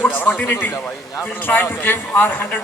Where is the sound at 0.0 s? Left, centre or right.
Left.